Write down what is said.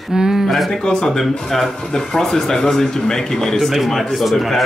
But I think also the process that goes into making it is too much. So the